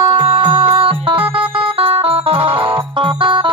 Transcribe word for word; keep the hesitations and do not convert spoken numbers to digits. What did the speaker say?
(no speech)